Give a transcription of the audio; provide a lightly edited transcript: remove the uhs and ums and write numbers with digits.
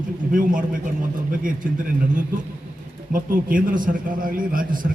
ಉಪಯೋಗ ಮಾಡಬೇಕು ಅನ್ನುವಂಥದ್ರ ಬಗ್ಗೆ ಚಿಂತನೆ ನಡೆದಿತ್ತು. ಮತ್ತು ಕೇಂದ್ರ ಸರ್ಕಾರ ಆಗಲಿ, ರಾಜ್ಯ ಸರ್ಕಾರ.